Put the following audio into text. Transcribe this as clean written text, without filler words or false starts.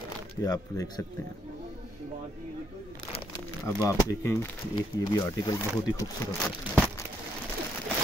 ये आप देख सकते हैं। अब आप देखें एक ये भी आर्टिकल बहुत ही खूबसूरत है।